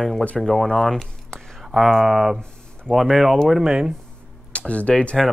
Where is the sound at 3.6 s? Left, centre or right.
Centre.